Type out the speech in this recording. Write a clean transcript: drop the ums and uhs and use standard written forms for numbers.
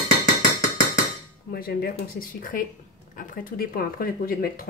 Moi, j'aime bien quand c'est sucré. Après, tout dépend. Après, vous n'êtes pas obligé de mettre 3.